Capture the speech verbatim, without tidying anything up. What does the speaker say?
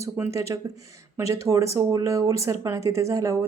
चुकून त्याच्या म्हणजे थोडंसं ओलं ओलसरपणा तिथे झाला.